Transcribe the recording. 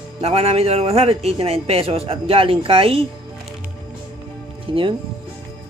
Nakuha namin ito ng 189 pesos at galing kay, sino yun?